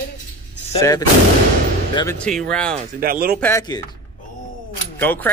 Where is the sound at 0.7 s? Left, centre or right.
Centre.